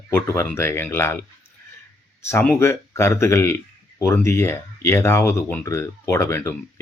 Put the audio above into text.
போட்டு வந்த எங்களால் சமூக கருத்துகள் பொருந்திய ஏதாவது ஒன்று போட வேண்டும்.